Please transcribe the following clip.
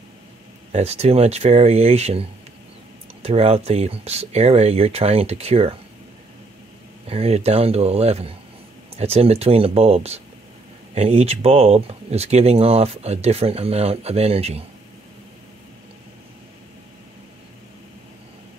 That's too much variation throughout the area you're trying to cure. Area down to 11. That's in between the bulbs. And each bulb is giving off a different amount of energy.